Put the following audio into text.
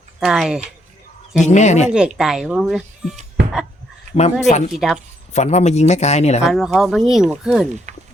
ตาย ยิงแม่เนี่ย มันเด็กตาย มา ฝัน เด็กสีดับ ฝันว่ามายิงแม่กายเนี่ยแหละครับ ฝันว่าเขามายิงเมื่อคืน